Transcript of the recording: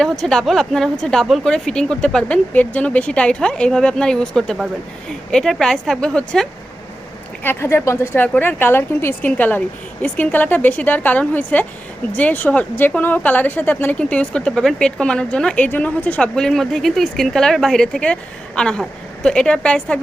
হচ্ছে ডাবল, আপনারা হচ্ছে ডাবল করে ফিটিং করতে পারবেন, পেট যেন বেশি টাইট হয় এইভাবে আপনারা ইউজ করতে পারবেন। এটার প্রাইস থাকবে হচ্ছে 1050 টাকা করে। আর কালার কিন্তু স্কিন কালারই। স্কিন কালারটা বেশি দেওয়ার কারণ হয়েছে যে যে কোনো কালারের সাথে আপনারা কিন্তু ইউজ করতে পারবেন পেট কমানোর জন্য। এই জন্য হচ্ছে সবগুলির মধ্যেই কিন্তু স্কিন কালার বাইরে থেকে আনা হয়। তো এটার প্রাইস থাকবে।